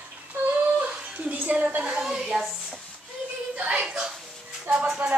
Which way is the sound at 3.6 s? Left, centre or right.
Right.